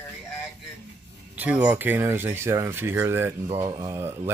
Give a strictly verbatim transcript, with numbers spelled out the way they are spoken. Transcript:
Two volcanoes. They said, I don't know if you hear that in uh,